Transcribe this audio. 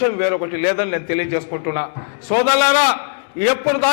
వేరొకటి లేదని నేను తెలియజేసుకుంటున్నా. సోదరులారా, ఎప్పుడు.